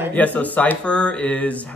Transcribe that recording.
Yeah, so Cypher is